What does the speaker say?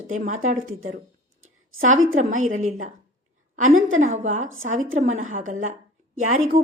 ಜೊತೆ ಮಾತಾಡುತ್ತಿದ್ದರು. ಸಾವಿತ್ರಮ್ಮ ಇರಲಿಲ್ಲ. ಅನಂತನ ಅವ್ವ ಸಾವಿತ್ರಮ್ಮನ ಹಾಗಲ್ಲ, ಯಾರಿಗೂ.